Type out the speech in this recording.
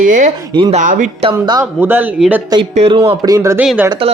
இந்த அவிட்டம் தான் முதல் இடத்தை பெறும் அப்படின்றது இந்த இடத்துல.